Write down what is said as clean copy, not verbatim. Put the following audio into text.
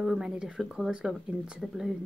many different colours going into the balloons.